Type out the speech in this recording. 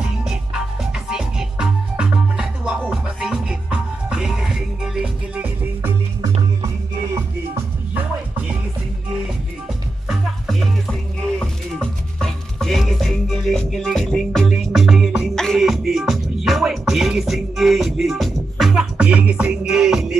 Sing it, I sing it. Monate wa go utlwa, sing it.